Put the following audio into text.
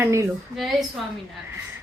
Nilu. Jay Swaminarayan.